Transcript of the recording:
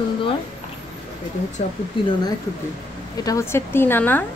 সুন্দর। এটা হচ্ছে আপু 3 আনা 1 রতি। এটা হচ্ছে 3 আনা।